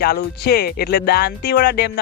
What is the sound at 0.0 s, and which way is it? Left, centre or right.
Speech, left.